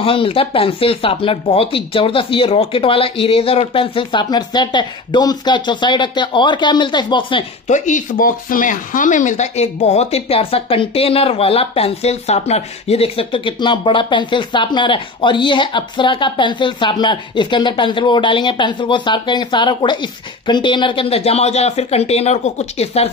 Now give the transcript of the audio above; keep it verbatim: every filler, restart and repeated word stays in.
हमें मिलता है पेंसिल शार्पनर, बहुत ही जबरदस्त ये रॉकेट वाला इरेजर और pencil sharpener set है। डोम्स का अच्छा साइड रखते हैं। और क्या मिलता है इस बॉक्स में, तो इस बॉक्स में हमें मिलता है एक बहुत ही प्यारा सा कंटेनर वाला पेंसिल शार्पनर। ये देख सकते हो कितना बड़ा पेंसिल शार्पनर है। और ये है अप्सरा का पेंसिल शार्पनर। इसके अंदर पेंसिल को डालेंगे, पेंसिल को शार्प करेंगे, सारा कूड़ा इस कंटेनर के अंदर जमा हो जाएगा। फिर कंटेनर को कुछ इस तरह।